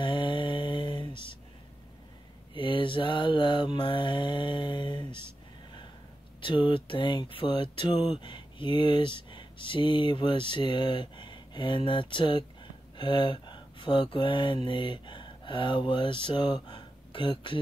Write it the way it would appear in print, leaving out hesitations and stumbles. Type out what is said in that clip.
Hands is all of my hands. To think for 2 years she was here and I took her for granted. I was so concluded.